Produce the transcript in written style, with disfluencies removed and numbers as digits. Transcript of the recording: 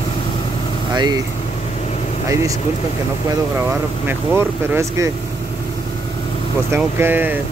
Ahí disculpen que no puedo grabar mejor, pero es que pues tengo que